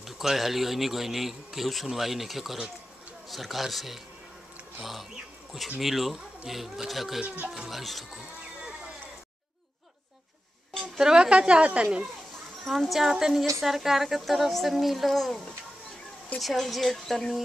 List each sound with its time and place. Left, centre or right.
0.0 s speech: centre
10.8 s a woman's voice: centre
12.6 s speech: centre